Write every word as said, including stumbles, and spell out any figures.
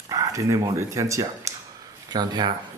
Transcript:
啊，这内蒙这天气啊，这两天。